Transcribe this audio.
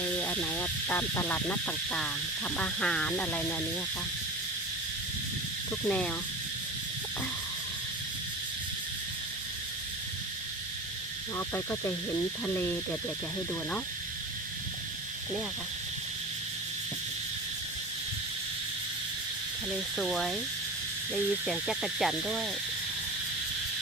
อันไหนอะตามตลาดนัดต่างๆทำอาหารอะไรแนวนี้ค่ะ ทุกแนว เอาไปก็จะเห็นทะเลเดี๋ยวจะให้ดูเนาะ เนี่ยค่ะ ทะเลสวย ได้ยินเสียงจักจั่นด้วย